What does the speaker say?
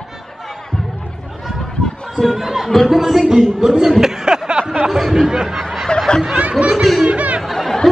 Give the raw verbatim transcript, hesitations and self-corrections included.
Sing nggonku masih ndi? Nggonku sing ndi? Nggonku sing ndi? Nggonku ndi?